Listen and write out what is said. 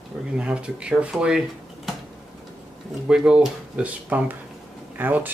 We're gonna have to carefully wiggle this pump out.